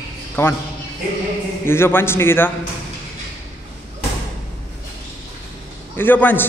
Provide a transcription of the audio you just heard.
Come on. Use your punch, Nikita. Use your punch.